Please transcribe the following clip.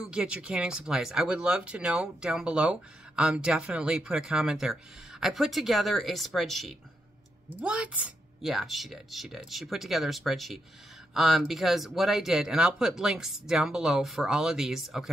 Get your canning supplies? I would love to know down below. Definitely put a comment there. I put together a spreadsheet. What? Yeah, she did. She did. She put together a spreadsheet. Because what I did, and I'll put links down below for all of these, okay?